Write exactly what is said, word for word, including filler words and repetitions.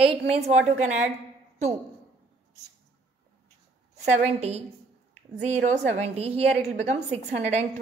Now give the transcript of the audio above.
eight means what you can add? two. seventy, zero, seventy. Here it will become six hundred.